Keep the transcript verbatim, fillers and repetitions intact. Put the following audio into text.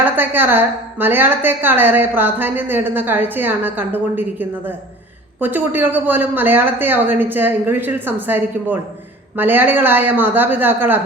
മലയാളത്തെക്കാൾ മലയാളത്തെക്കാളേറെ പ്രാധാന്യം നേടുന്ന കാഴ്ചയാണ് കണ്ടുകൊണ്ടിരിക്കുന്നത്. കൊച്ചുകുട്ടികൾക്ക് പോലും മലയാളത്തെ അവഗണിച്ച് ഇംഗ്ലീഷിൽ സംസാരിക്കുമ്പോൾ മലയാളികളായ മാതാപിതാക്കൾ.